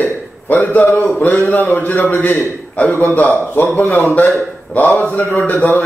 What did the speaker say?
ఫలితాలు ప్రయోజనాలు వచ్చేటప్పటికి అవి కొంత స్వల్పంగా ఉంటాయి. రావాల్సినటువంటి ధనం.